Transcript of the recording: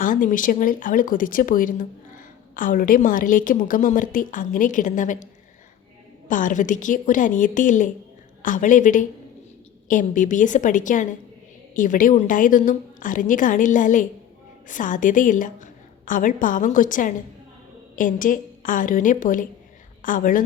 ആ നിമിഷങ്ങളിൽ അവൾ കൊതിച്ചു പോയിരുന്നു. അവളുടെ മാറിലേക്ക് മുഖമമർത്തി അങ്ങനെ കിടന്നവൻ. പാർവതിക്ക് ഒരു അനിയത്തിയില്ലേ? അവളെവിടെ? MBBS പഠിക്കാണ്. ഇവിടെ ഉണ്ടായതൊന്നും അറിഞ്ഞു കാണില്ല അല്ലേ? സാധ്യതയില്ല. അവൾ പാവം കൊച്ചാണ്. എന്റെ ആരോനെ പോലെ. അവളൊന്നും.